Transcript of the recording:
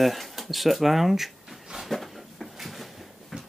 The set lounge.